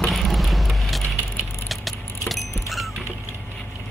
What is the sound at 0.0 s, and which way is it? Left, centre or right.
Vehicle, centre.